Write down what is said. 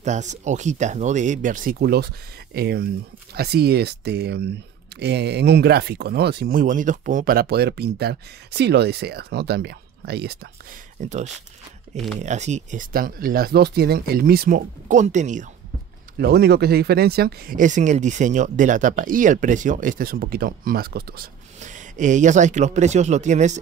Estas hojitas, ¿no? De versículos así, en un gráfico, ¿no? Así muy bonitos como para poder pintar si lo deseas, ¿no? También, ahí está. Entonces, así están. Las dos tienen el mismo contenido. Lo único que se diferencian es en el diseño de la tapa y el precio. Este es un poquito más costoso. Ya sabes que los precios lo tienes.